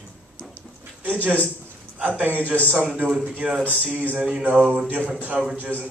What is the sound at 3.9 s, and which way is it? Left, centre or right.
Speech, right.